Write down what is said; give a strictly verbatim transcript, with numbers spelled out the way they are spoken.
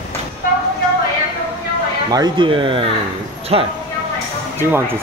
买一点菜，今晚煮。